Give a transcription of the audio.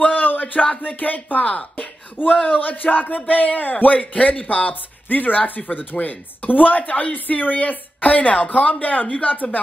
Whoa, a chocolate cake pop. Whoa, a chocolate bear. Wait, candy pops. These are actually for the twins. What? Are you serious? Hey now, calm down. You got some